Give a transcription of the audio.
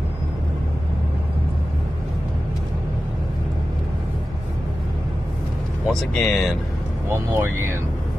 Once again. One more again.